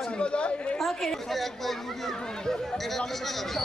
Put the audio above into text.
ওকে।